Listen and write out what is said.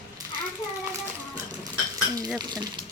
এই দেখছেন।